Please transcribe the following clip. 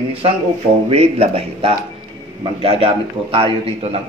Isang upo with labahita. Maggagamit po tayo dito ng